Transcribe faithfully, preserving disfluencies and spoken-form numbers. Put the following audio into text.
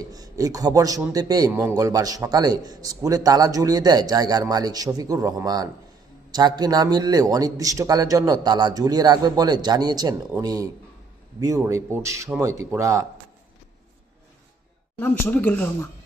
এই খবর শুনতে পেয়ে মঙ্গলবার সকালে স্কুলে তালা ঝুলিয়ে দেয় জায়গার মালিক শফিকুর রহমান। চাকরি না মিললে অনির্দিষ্টকালের জন্য তালা ঝুলিয়ে রাখবে বলে জানিয়েছেন উনি। ব্যুরো রিপোর্ট, সময় ত্রিপুরা। নাম শফিকুর রহমান।